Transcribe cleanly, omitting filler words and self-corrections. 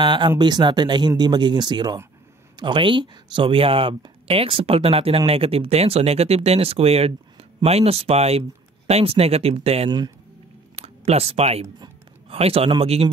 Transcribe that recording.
Ang base natin ay hindi magiging 0. Okay? So we have x, palitan natin ng negative 10. So negative 10 squared minus 5 times negative 10 plus 5. Okay, so ano magiging